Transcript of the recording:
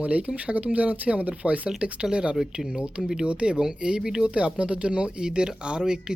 আলাইকুম, স্বাগতম জানাচ্ছি আমাদের ফয়সাল টেক্সটাইলের আরও একটি নতুন ভিডিওতে। এবং এই ভিডিওতে আপনাদের জন্য ঈদের আরও একটি